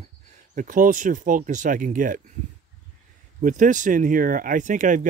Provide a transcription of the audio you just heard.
The closer focus I can get. With this in here, I think I've